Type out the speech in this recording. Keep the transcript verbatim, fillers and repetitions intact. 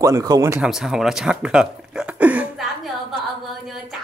Cuộn được không làm sao mà nó chắc được. Không dám nhờ vợ vừa nhờ cháu.